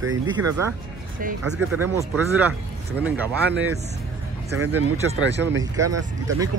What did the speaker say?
Indígenas, ¿verdad? Sí. Así que tenemos, por eso era, se venden gabanes, se venden muchas tradiciones mexicanas y también como